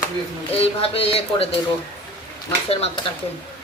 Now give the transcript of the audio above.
এইভাবে ইয়ে করে দেব মাছের মাথাটাকে।